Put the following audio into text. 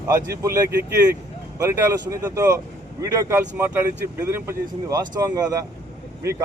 ఆ జీపుల్లోకి ఎక్కి Paritala సునీతతో video calls మాట్లాడించి బెదిరింపజేసింది వాస్తవం కాదా? మీ